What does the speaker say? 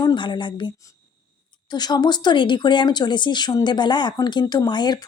ভালো লাগবে। তো সমস্ত রেডি করে আমি চলেছি সন্ধেবেলা। এখন কিন্তু মায়ের।